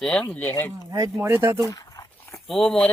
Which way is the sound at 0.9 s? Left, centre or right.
Right.